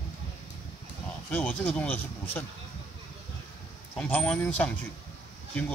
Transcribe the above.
啊，所以我这个动作是补肾，从膀胱经上去，经过。